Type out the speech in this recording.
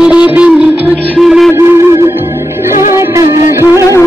तेरे बिन कुछ नहीं आता है।